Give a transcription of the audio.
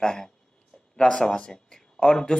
है राज्यसभा से। और जो